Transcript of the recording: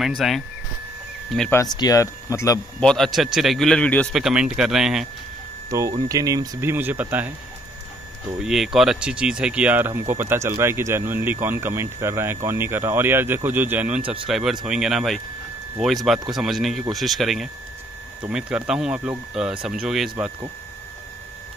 Comments आए मेरे पास कि यार मतलब बहुत अच्छे अच्छे रेगुलर वीडियोस पे कमेंट कर रहे हैं, तो उनके नेम्स भी मुझे पता है। तो ये एक और अच्छी चीज़ है कि यार हमको पता चल रहा है कि जेन्युइनली कौन कमेंट कर रहा है कौन नहीं कर रहा। और यार देखो जो जेन्युइन सब्सक्राइबर्स होंगे ना भाई, वो इस बात को समझने की कोशिश करेंगे। तो उम्मीद करता हूँ आप लोग समझोगे इस बात को।